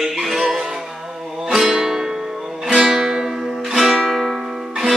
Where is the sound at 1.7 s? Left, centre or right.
Centre.